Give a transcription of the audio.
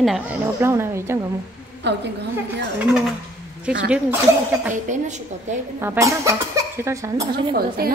Nè, nó lâu nào thì chẳng có mua. Ờ, chẳng có không mua. Cái chỉ được cái cho bé nó sụt tết. À, bé nó có, chỉ tao sẵn, tao sẵn.